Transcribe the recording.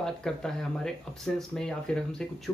बात करता है हमारे अब्सेंस में या फिर हमसे कुछ।